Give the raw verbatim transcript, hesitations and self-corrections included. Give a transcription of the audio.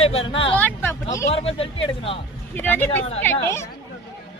Zone papdi. போறப்ப selfie எடுக்கணும். இது வந்து பிஸ்கட்டு.